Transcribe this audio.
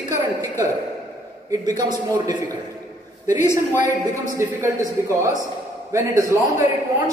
Thicker and thicker, it becomes more difficult. The reason why it becomes difficult is because when it is longer, it wants